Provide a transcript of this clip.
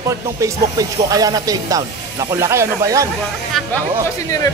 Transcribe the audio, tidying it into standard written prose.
Report ng Facebook page ko kaya na take down. Naku, lakay, ano ba yan? Bakit po.